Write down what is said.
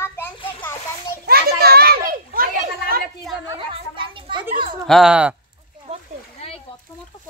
হ্যাঁ।